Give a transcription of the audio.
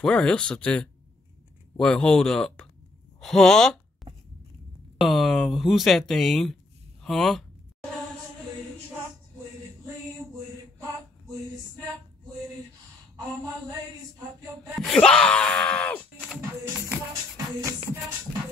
Where is something? Wait, hold up. Huh? Who's that thing? Huh? With it, drop with it, lean with it, rock with it, snap with it. All my ladies, pop your back. Ah! With it, drop with it, snap.